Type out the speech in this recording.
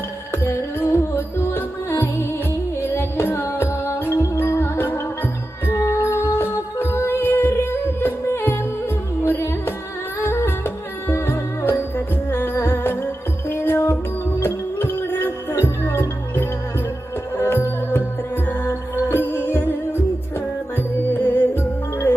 จะรู้ตัวไหม ละน้อง ก่อไฟ รักจนเต็ม รัง โดนมนต์คาถา ให้หลง รักจนงมงายแต่มีมนตราเรียนวิชามาหรือ